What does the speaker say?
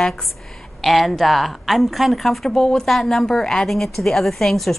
And I'm kind of comfortable with that number, adding it to the other things. There's